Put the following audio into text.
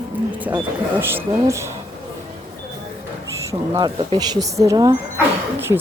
Evet arkadaşlar. Şunlar da 500 lira.